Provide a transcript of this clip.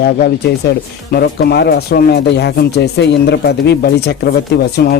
యాగాలు చేశాడు. మరొక్క మారు అశ్వమేధ యాగం చేస్తే ఇంద్ర పదవి బలి చక్రవర్తి వశం.